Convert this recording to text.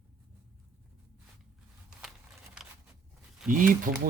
이 부분.